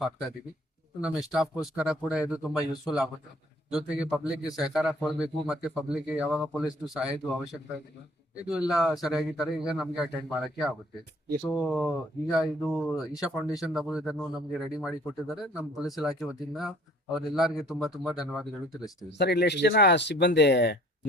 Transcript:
ಹಾಕ್ತಾ ಇದೀವಿ. ನಮ್ಮ ಸ್ಟಾಫ್ಗೋಸ್ಕರ ಕೂಡ ಇದು ತುಂಬಾ ಯೂಸ್ಫುಲ್ ಆಗುತ್ತೆ. ಜೊತೆಗೆ ಪಬ್ಲಿಕ್ಗೆ ಸಹಕಾರ ಕೊಡಬೇಕು ಮತ್ತೆ ಪಬ್ಲಿಕ್ಗೆ ಯಾವಾಗ ಪೊಲೀಸ್ ಸಹಾಯದ ಅವಶ್ಯಕತೆ ಇದೆ, ಇದು ಎಲ್ಲ ಸರಿಯಾಗಿ ತರ ಈಗ ನಮ್ಗೆ ಅಟೆಂಡ್ ಮಾಡಕ್ಕೆ ಆಗುತ್ತೆ. ಸೊ ಈಗ ಇದು ಈಶಾ ಫೌಂಡೇಶನ್ ಅವರು ಇದನ್ನು ನಮ್ಗೆ ರೆಡಿ ಮಾಡಿ ಕೊಟ್ಟಿದ್ದಾರೆ. ನಮ್ಮ ಪೊಲೀಸ್ ಇಲಾಖೆ ವತಿಯಿಂದ ಅವರೆಲ್ಲರಿಗೆ ತುಂಬಾ ತುಂಬಾ ಧನ್ಯವಾದಗಳು ತಿಳಿಸ್ತೀವಿ. ಸರ್, ಇಲ್ಲಿ ಎಷ್ಟು ಜನ ಸಿಬ್ಬಂದಿ?